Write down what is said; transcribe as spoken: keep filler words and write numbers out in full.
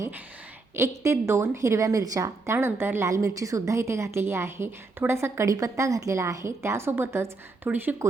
एक ते दोन हिरव्या मिरच्या, त्यानंतर लाल मिरचीसुद्धा इथे घातलेली आहे, थोडासा कढीपत्ता घातलेला आहे, त्यासोबतच थोडीशी.